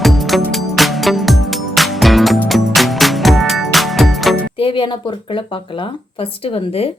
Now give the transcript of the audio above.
தேவையான பொருட்களை பார்க்கலாம். ஃபஸ்ட்டு வந்து